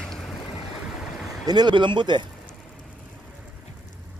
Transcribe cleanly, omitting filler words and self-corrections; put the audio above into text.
Ini lebih lembut ya?